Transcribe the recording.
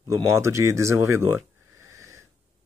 Do modo de desenvolvedor.